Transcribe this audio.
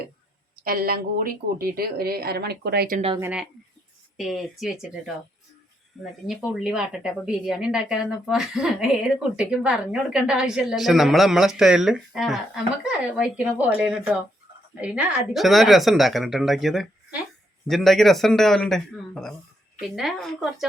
എല്ലാം കൂടി കൂട്ടിയിട്ട് ഒരു അരമണിക്കൂറായിട്ടുണ്ടാവും ഇങ്ങനെ തേച്ച് വെച്ചിട്ട് കേട്ടോ. എന്നിട്ട് ഇനിയിപ്പോ ഉള്ളി വാട്ടട്ടെ. അപ്പൊ ബിരിയാണി ഉണ്ടാക്കാനൊന്നിപ്പോ ഏത് കുട്ടിക്കും പറഞ്ഞു കൊടുക്കേണ്ട ആവശ്യമില്ലല്ലോ. പക്ഷെ നമ്മളെ സ്റ്റൈലില്. ആ, നമുക്ക് വയ്ക്കണ പോലെയാണ് കേട്ടോ. പിന്നെ അധികം പക്ഷെ നല്ല രസം ഉണ്ടാക്കാനിട്ട് ഉണ്ടാക്കിയത്. ഏ? ഇജ്ജ് ഉണ്ടാക്കിയ രസം ഉണ്ടാവലുണ്ടേ. അതാണ്. പിന്നെ കുറച്ച്.